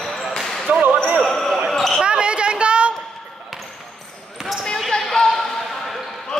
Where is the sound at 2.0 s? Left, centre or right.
Right.